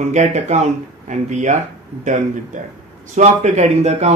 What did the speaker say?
On get account and we are done with that. So after getting the account,